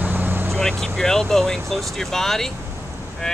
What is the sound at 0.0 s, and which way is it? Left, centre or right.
Vehicle, right.